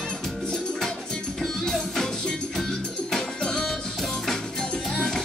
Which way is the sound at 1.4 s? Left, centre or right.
Centre.